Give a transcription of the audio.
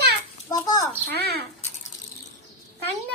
பாப்பா. கண்ணு.